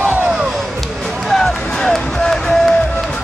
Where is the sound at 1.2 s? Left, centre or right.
Centre.